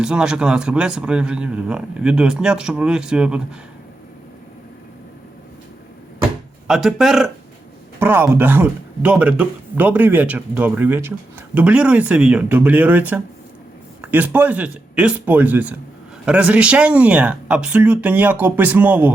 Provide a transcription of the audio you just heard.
Лицо нашего канала оскорбляется, видео снято, чтобы. А тепер правда. Добре, добрий вечір. Добрий вечір. Дублируется видео? Дублируется. Используется? Используется. Разрешення абсолютно ніякого письмового.